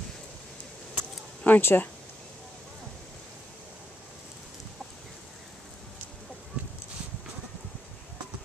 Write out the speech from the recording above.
Aren't you?